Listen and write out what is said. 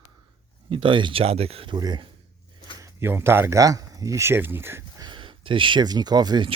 I to jest dziadek, który ją targa i siewnik. To jest siewnikowy.